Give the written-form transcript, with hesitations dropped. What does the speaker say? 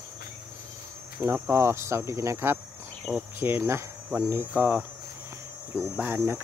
แล้วก็สวัสดีนะครับ โอเคนะ วันนี้ก็อยู่บ้านนะ